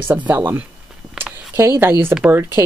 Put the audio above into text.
Of vellum. Okay, I use the bird cage.